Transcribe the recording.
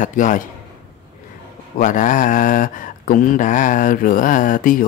Sạch rồi và cũng đã rửa tí.